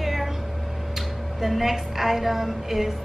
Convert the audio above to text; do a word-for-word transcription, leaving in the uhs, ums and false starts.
The next item is